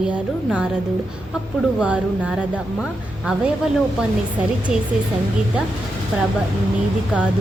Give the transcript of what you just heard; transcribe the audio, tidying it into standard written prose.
నారదుడు. అప్పుడు వారు, నారదా, మా అవయవలోపాన్ని సరిచేసే సంగీత ప్రభ నీది కాదు.